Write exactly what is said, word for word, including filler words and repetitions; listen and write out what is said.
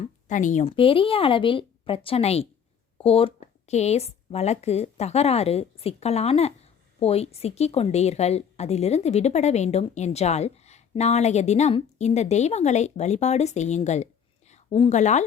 தணியும். பெரிய அளவில் பிரச்சனை, கோர்ட் கேஸ், வழக்கு, தகராறு, சிக்கலான போய் சிக்கிக் கொண்டீர்கள், அதிலிருந்து விடுபட வேண்டும் என்றால் நாளைய தினம் இந்த தெய்வங்களை வழிபாடு செய்யுங்கள். உங்களால்.